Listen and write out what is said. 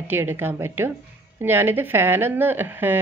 മാറ്റിയെടുക്കാൻ പറ്റും. ഞാനിത് ഫാനൊന്ന്